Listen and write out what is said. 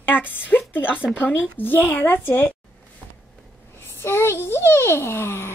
Act swiftly, awesome pony. Yeah, that's it. So, yeah.